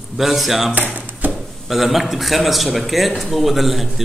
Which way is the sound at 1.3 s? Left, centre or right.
Centre.